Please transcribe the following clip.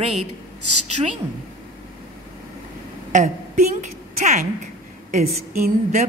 Red string. A pink tank is in the